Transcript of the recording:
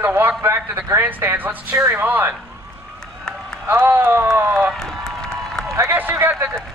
The walk back to the grandstands. Let's cheer him on. Oh, I guess you got the.